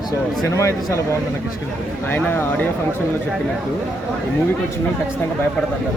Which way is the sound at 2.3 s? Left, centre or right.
Left.